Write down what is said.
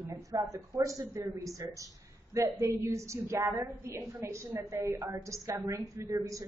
Throughout the course of their research that they use to gather the information that they are discovering through their research.